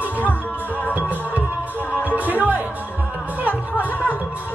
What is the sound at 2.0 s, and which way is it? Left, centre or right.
Music, right.